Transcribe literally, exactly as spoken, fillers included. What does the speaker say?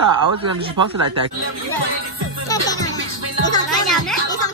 I was gonna just post it like that. It's on camera. It's on.